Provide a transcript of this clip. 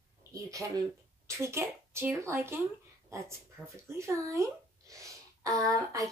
You can tweak it to your liking. That's perfectly fine. I